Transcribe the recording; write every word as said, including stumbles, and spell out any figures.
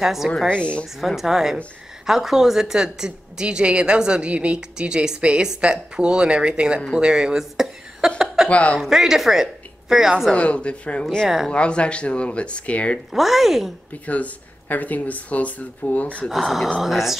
Fantastic party. It's a fun Yeah, of time. course. How cool is it to, to D J? That was a unique D J space. That pool and everything. That pool area was Well, very different. Very awesome. it was A little different. It was Yeah. cool. I was actually a little bit scared. Why? Because everything was close to the pool, so it doesn't get Oh, that's splashed.